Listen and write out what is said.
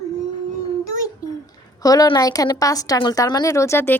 দুইটি। হলো না, এখানে 5টা আঙুল। তার মানে রোজা।